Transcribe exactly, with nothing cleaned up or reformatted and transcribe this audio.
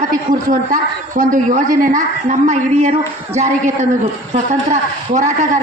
ಕೂರಿಸುವಂಥ ಒಂದು ಯೋಜನೆನ ನಮ್ಮ ಹಿರಿಯರು ಜಾರಿಗೆ ತಂದದ್ದು. ಸ್ವತಂತ್ರ ಹೋರಾಟಗಾರ.